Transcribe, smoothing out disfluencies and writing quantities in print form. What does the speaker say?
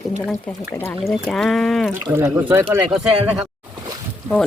เป็นกำลังใจให้ป้าดาเลยนะจ้า กดไลค์กดแชร์กดไลค์กดแชร์นะครับ โอ้